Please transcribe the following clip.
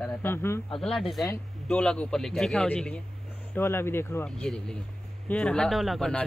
रहता है। अगला डिजाइन डोला के ऊपर लेके आ गए, ये देख लीजिए। डोला भी देख लो आप, ये देख लीजिए, ये रहा डोला।